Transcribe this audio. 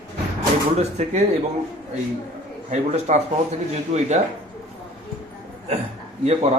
High voltage থেকে এবং এই high voltage transformer থেকে যেহেতু এটা ইয়ে করা।